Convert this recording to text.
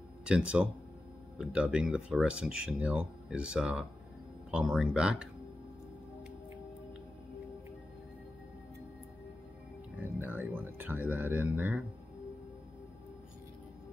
Tinsel, the dubbing, the fluorescent chenille is palmering back. And now you want to tie that in there.